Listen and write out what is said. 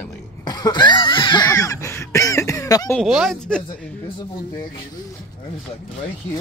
What? There's an invisible dick. And it's like right here.